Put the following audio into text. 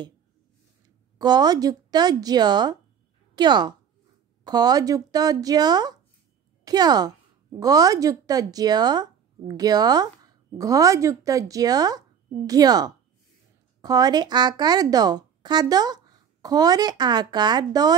କ ଯୁକ୍ତ ଜ୍ୟ କ୍ୟ, ଖ ଯୁକ୍ତ ଜ୍ୟ କ୍ଷ, ଗ ଯୁକ୍ତ ଜ୍ୟ ଜ୍ଞ, ଘ ଯୁକ୍ତ ଜ୍ୟ ଘ୍ୟ। ଖରେ ଆକାର ଦ, ଖାଦ। ଖରେ ଆକାର ଦ।